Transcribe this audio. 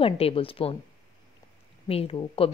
1 table spoon. మీరు కొబ్బరి